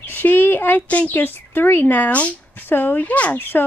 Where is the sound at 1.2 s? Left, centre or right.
Left.